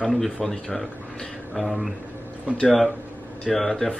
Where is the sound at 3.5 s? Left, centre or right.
Centre.